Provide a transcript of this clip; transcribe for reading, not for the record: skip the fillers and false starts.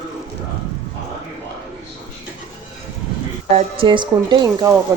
చేసుకుంటే ఇంకా ఒక.